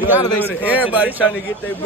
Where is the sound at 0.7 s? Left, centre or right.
Centre.